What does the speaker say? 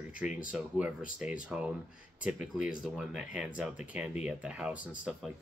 Trick-or-treating, so whoever stays home typically is the one that hands out the candy at the house and stuff like